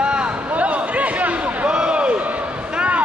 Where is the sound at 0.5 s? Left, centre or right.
Right.